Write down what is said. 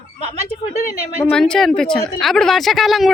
మంచి ఫుడ్. మంచిగా అనిపించింది అప్పుడు వర్షాకాలం కూడా.